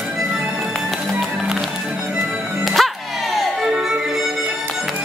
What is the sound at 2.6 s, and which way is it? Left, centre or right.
Music, centre.